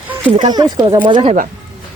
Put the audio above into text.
তুমি কালকে স্কুলে যাও, মজা খাইবা।